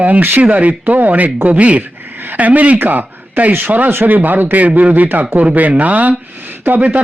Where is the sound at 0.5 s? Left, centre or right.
Right.